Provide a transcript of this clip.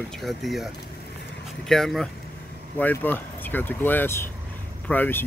It's got the camera, wiper, it's got the glass, privacy.